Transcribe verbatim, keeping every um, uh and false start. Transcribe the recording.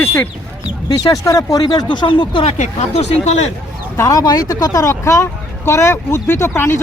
বিশেষ করে পরিবেশ দূষণমুক্ত রাখে, খাদ্য শৃঙ্খলের ধারাবাহিকতা রক্ষা করে, উদ্ভিদ ও প্রাণীজ।